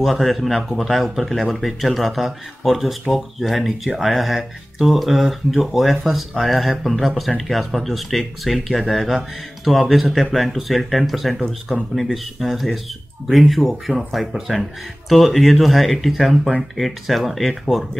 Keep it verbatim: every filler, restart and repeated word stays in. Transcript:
हुआ था, जैसे मैंने आपको बताया ऊपर के लेवल पे चल रहा था और जो स्टॉक जो है नीचे आया है। तो जो O F S आया है पंद्रह परसेंट के आसपास जो स्टेक सेल किया जाएगा। तो आप देख सकते हैं plan to sell ten percent of इस company green shoe option of five percent. तो ये जो है eighty seven point eight seven eight four।